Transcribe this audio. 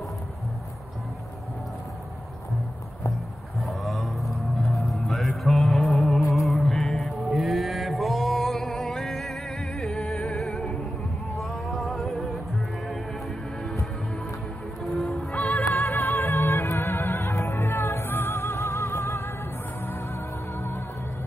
Come, they told me, if only in my dreams.